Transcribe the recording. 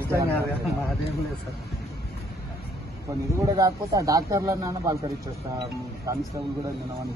మాదేం లేదు సార్. కొన్ని ఇది కూడా కాకపోతే ఆ డాక్టర్లన్నా పలకరించారు సార్. కానిస్టేబుల్ కూడా నిన్న.